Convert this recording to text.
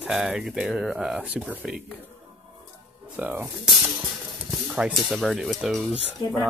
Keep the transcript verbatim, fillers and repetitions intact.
Tag, they're uh, super fake. So, crisis averted with those. But